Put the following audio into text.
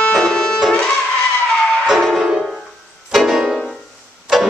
(no speech)